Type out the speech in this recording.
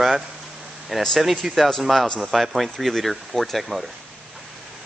Drive and has 72,000 miles on the 5.3 liter Vortec motor.